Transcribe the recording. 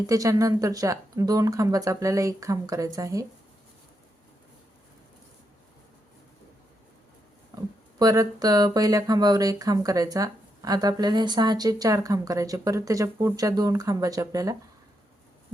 त्याच्यानंतरच्या 2 खांबाचा आपल्याला एक खांब करायचा आहे. परत पहिल्या खांबावर एक खांब करायचा. आता आपल्याला हे 6चे 4 खांब करायचे. परत त्याच्या पुढच्या 2 खांबाचे आपल्याला